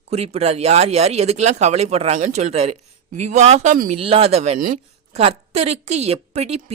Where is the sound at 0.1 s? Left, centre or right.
Right.